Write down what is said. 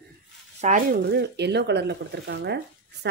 Sorry உங்களுக்கு yellow கலரில் கொடுத்துருக்காங்க.